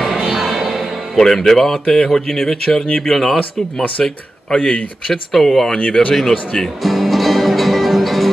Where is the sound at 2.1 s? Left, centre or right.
Centre.